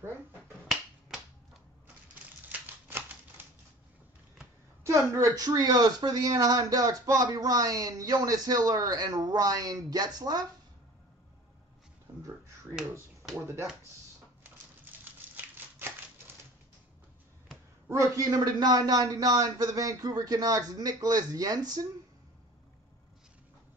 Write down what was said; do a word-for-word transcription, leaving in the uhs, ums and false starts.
Right. Tundra Trios for the Anaheim Ducks, Bobby Ryan, Jonas Hiller, and Ryan Getzlaf. Tundra Trios for the Ducks. Rookie number to nine ninety-nine for the Vancouver Canucks, Nicholas Jensen.